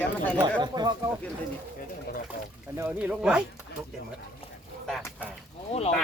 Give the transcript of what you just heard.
อันนี้ลงเลย ตกใจหมด ตากป่า โอ้เรา